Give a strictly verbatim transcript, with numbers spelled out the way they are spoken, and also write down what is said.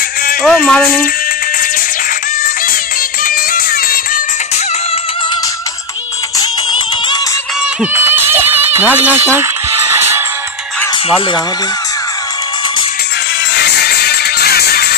ओ मारे नहीं। नाच नाच नाच, बाल दिखाऊंगा तुम।